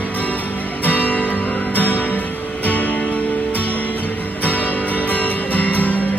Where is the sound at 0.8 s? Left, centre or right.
Left.